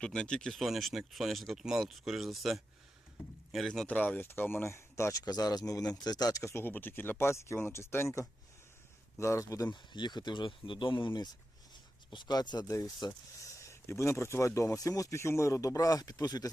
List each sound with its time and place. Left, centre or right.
0.0 s speech: centre
3.8 s speech: left
5.2 s speech: left
6.4 s speech: left
9.6 s speech: left
10.6 s speech: left
11.7 s speech: left
13.1 s speech: left